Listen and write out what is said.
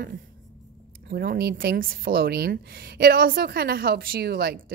We don't need things floating. It also kind of helps you like